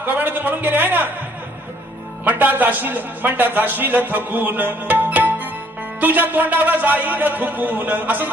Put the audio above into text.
गवळणीतून म्हणून गेले आहे ना, म्हणता जाशील, म्हणता जाशील थकून, तुझ्या तोंडावर जाईल थुकून, असंच.